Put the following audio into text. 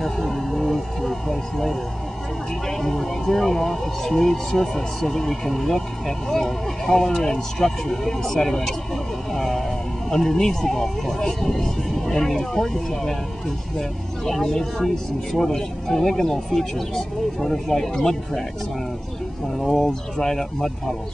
Carefully removed to replace later. And we're clearing off a smooth surface so that we can look at the color and structure of the sediment underneath the golf course. And the importance of that is that you may see some sort of polygonal features, sort of like mud cracks on an old dried up mud puddle.